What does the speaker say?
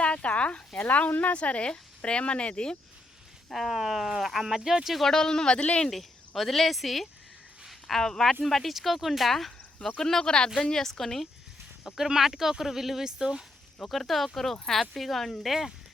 దాకా ఎలా ఉన్నా సరే ప్రేమ అనేది ఆ మధ్య వచ్చే గొడవలను వదిలేయండి. వదిలేసి వాటిని పట్టించుకోకుండా ఒకరినొకరు అర్థం చేసుకొని, ఒకరి మాటకి ఒకరు విలువిస్తూ, ఒకరితో ఒకరు హ్యాపీగా ఉండే.